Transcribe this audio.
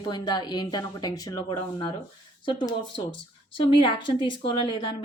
అయిపోయిందా ఏంటని ఒక టెన్షన్లో కూడా ఉన్నారు. So two of swords. So మీరు యాక్షన్ తీసుకోవాలా లేదా అని.